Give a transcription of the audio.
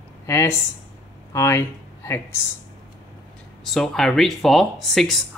S, I, X. So I read for 6.